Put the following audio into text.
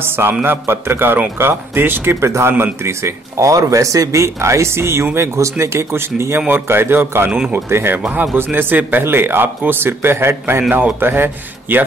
सामना पत्रकारों का देश के प्रधानमंत्री से। और वैसे भी आईसीयू में घुसने के कुछ नियम और कायदे और कानून होते हैं। वहां घुसने से पहले आपको सिर पे हैट पहनना होता है या।